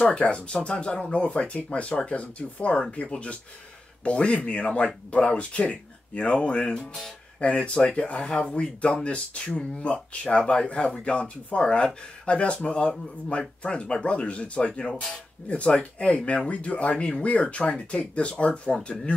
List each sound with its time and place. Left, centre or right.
0.0 s speech: left